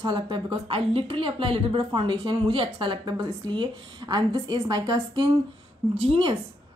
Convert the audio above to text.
अच्छा लगता है because I literally apply little bit of foundation, मुझे अच्छा लगता है बस इसलिए। And this is Nykaa Skin Genius.